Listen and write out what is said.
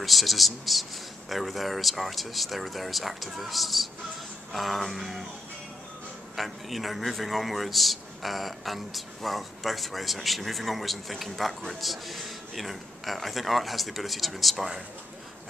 As citizens, they were there as artists, they were there as activists. And moving onwards, and, well, both ways actually, moving onwards and thinking backwards, I think art has the ability to inspire.